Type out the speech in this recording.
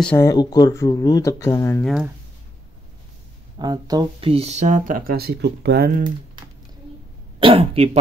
Saya ukur dulu tegangannya, atau bisa tak kasih beban kipas.